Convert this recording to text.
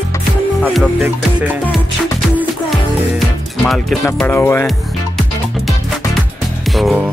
आप लोग देख सकते हैं माल कितना पड़ा हुआ है। तो।